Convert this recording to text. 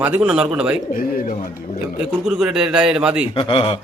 মাদি কোনটা নর কোনটা ভাই? এই যে এটা মাদি, ওটা এই কুরকুরি করে এটা মাদি।